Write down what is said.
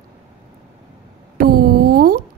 2.